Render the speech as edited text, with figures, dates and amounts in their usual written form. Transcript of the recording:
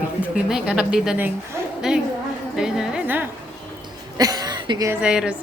Neng, hanap dito, Neng. Neng, ayun na, ayun na. Kuya Cyrus.